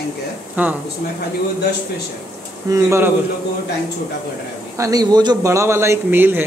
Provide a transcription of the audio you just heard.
है। हाँ, उसमें खाली वो 10 फिश है। बराबर। उन लोगों को टैंक छोटा पड़ रहा है अभी। हाँ नहीं, वो जो बड़ा वाला एक मेल है।